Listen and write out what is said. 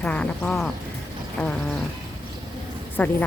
พระแล้วก็ สรีระ